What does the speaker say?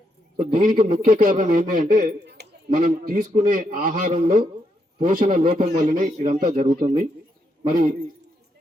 So దీనికి ముఖ్య కారణం ఏంటి అంటే మనం తీసుకునే ఆహారంలో పోషణ లోపం వల్లనే ఇదంతా జరుగుతుంది. మరి.